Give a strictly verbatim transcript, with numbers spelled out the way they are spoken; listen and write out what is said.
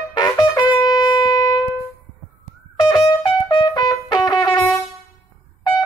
(no speech)